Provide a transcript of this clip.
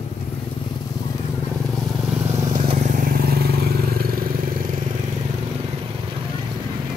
(no speech)